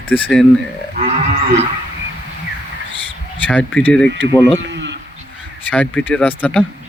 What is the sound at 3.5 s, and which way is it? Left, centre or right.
Speech, centre.